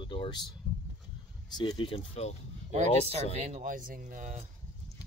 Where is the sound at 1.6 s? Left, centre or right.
Left.